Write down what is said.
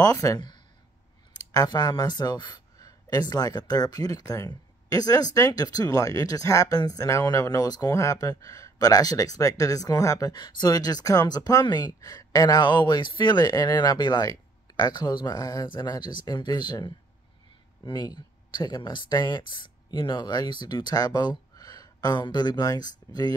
Often, I find myself, it's like a therapeutic thing. It's instinctive too. Like, it just happens and I don't ever know what's going to happen, but I should expect that it's going to happen. So it just comes upon me and I always feel it. And then I be like, I close my eyes and I just envision me taking my stance. You know, I used to do Tae Bo, Billy Blanks video.